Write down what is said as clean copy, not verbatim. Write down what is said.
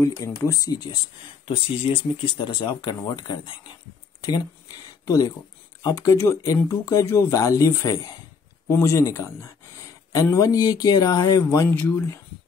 Into CGS। तो CGS में किस तरह से आप कन्वर्ट कर देंगे, ठीक है ना। तो देखो आपका जो N2 का जो वैल्यू है वो मुझे निकालना है। N1 ये कह रहा है 1 जूल।